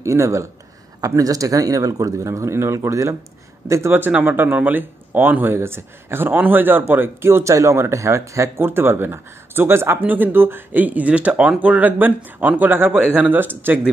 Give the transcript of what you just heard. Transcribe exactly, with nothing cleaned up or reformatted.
Enable, আপনি just এখানে enable করে দিবেন। আমি এখন ইনেবল করে দিলাম, দেখতে পাচ্ছেন আমারটা নর্মালি অন হয়ে গেছে। এখন অন হয়ে যাওয়ার পরে কেউ চাইলেও আমার এটা হ্যাক হ্যাক করতে পারবে না। সো গাইস, আপনিও কিন্তু এই জিনিসটা অন করে রাখবেন। অন করে রাখার পর এখানে জাস্ট চেক দিবেন।